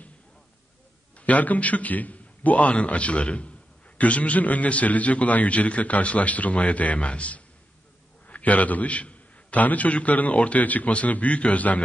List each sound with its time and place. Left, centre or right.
1.2 s a man's voice: left